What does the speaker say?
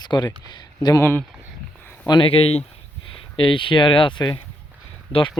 করে। যেমন অনেকেই এই শেয়ারে আছে 10।